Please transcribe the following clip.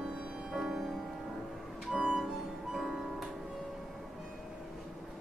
(no speech)